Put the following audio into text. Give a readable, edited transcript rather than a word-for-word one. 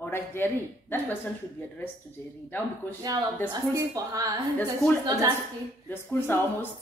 All right, Jerry, that question should be addressed to Jerry now because Yeah, I'm the schools, asking for her. The school, she's not asking. The schools are almost.